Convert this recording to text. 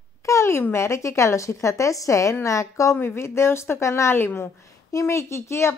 Καλημέρα και καλώς ήρθατε σε ένα ακόμη βίντεο στο κανάλι μου. Είμαι η Κική.